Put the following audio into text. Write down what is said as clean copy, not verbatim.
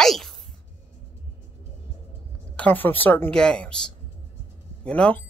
Come from certain games. You know?